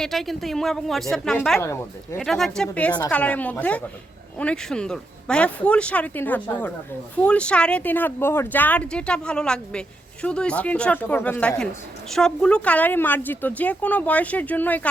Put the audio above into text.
এটাই কিন্তু ইমো এবং হোয়াটসঅ্যাপ নাম্বার। এটা থাকছে পেস্ট কালারের মধ্যে, অনেক সুন্দর ভাইয়া। ফুল 3.5 হাত বহর, ফুল 3.5 হাত বহর। যার যেটা ভালো লাগবে শুধু স্ক্রিনশট করবেন। দেখেন সবগুলো কালারই মার্জিত, যে কোনো বয়সের জন্য এই।